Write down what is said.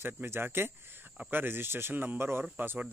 में जाके आपका रजिस्ट्रेशन नंबर और पासवर्ड।